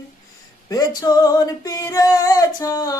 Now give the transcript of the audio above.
পেছন ফিরে।